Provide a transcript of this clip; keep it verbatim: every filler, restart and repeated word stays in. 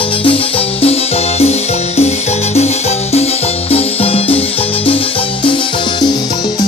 (no speech)